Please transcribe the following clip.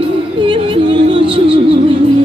何处？